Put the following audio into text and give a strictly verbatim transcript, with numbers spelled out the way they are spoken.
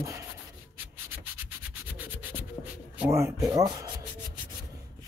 White bit off.